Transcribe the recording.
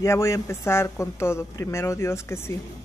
Ya voy a empezar con todo, primero Dios que sí.